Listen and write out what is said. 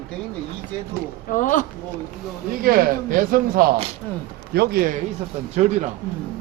돼 있네 이제도 뭐 이거 이게 대성사 여기에 있었던 절이랑.